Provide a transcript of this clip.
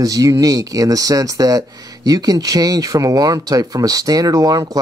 Is unique in the sense that you can change from alarm type from a standard alarm clock.